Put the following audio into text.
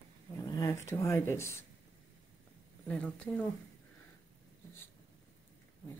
I'm gonna have to hide this little tail just with